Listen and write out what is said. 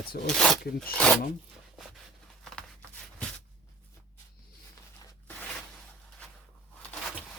Ось таким чином.